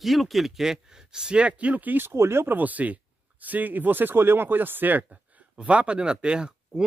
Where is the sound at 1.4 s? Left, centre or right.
Right.